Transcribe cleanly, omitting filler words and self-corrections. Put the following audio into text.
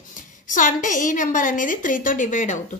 So అంటే ఈ number అనేది 3తో డివైడ్ అవుతుంది.